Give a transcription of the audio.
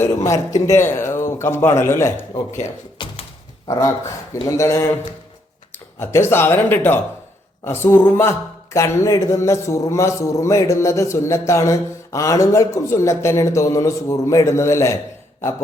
ഒരു മരത്തിന്റെ കമ്പാണല്ലോ അല്ലേ? Okay, Arak. പിന്നെന്താണ്? അത്യാവശ്യം സാധനം ഉണ്ട് കേട്ടോ. സുർമ, കണ്ണെഴുതുന്ന സുർമ ഇടുന്നത് സുന്നത്താണ്. ആണുങ്ങൾക്കും സുന്നത്ത് തന്നെയാണ് തോന്നുന്നു സുർമ ഇടുന്നത് അല്ലേ? അപ്പോൾ.